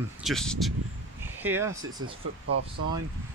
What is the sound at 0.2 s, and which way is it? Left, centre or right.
Speech, centre.